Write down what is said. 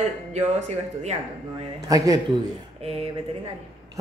Yo sigo estudiando, no he dejado. ¿A qué estudia? Veterinaria.